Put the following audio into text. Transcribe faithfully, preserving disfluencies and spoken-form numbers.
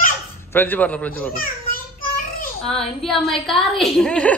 French പറഞ്ഞു, French പറഞ്ഞു. ആ, ഇന്ത്യ അമ്മായി കാറി.